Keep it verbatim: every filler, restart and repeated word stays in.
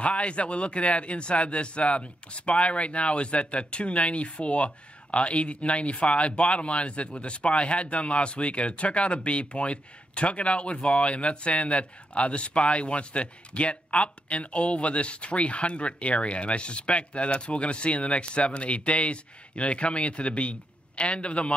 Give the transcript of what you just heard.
Highs that we're looking at inside this um, S P Y right now is at the two ninety-four, uh, eighty, ninety-five. Bottom line is that what the S P Y had done last week, it took out a B point, took it out with volume. That's saying that uh, the S P Y wants to get up and over this three hundred area. And I suspect that that's what we're gonna see in the next seven, eight days. You know, you're coming into the be end of the month.